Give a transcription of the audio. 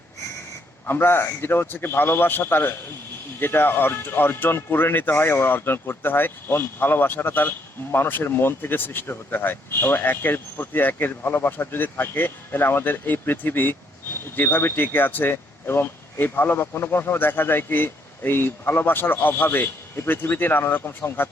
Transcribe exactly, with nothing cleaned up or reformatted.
আমরা যেটা হচ্ছে কি, ভালোবাসা তার যেটা অর্জ- অর্জন করে নিতে হয় এবং অর্জন করতে হয়, এবং ভালোবাসাটা তার মানুষের মন থেকে সৃষ্টি হতে হয়। এবং একের প্রতি একের ভালোবাসা যদি থাকে, তাহলে আমাদের এই পৃথিবী যেভাবে টিকে আছে, এবং এই ভালোবা কোনো কোনো সময় দেখা যায় কি, এই ভালোবাসার অভাবে এই পৃথিবীতে নানা রকম সংঘাত।